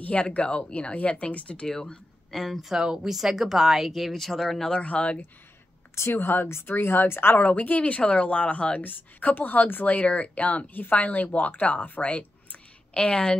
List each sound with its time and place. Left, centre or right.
0.0 s speech: left
1.1 s speech: left
2.3 s speech: centre
2.7 s speech: centre
4.1 s speech: centre
4.8 s speech: left
6.0 s speech: left
7.3 s a woman's voice: left
8.0 s speech: left
8.8 s a woman's voice: left
10.7 s a woman's voice: left
11.0 s speech: left
12.9 s speech: left